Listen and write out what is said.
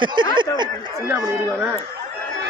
சின்ன கொடுக்காம.